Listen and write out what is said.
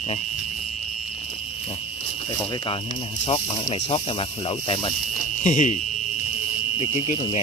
Nè. Nè. Đây còn cái cờ nó sót bằng cái này sót các bạn, lỗi tại mình. Đi kiếm kiếm người.